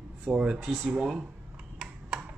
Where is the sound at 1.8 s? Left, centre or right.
Centre.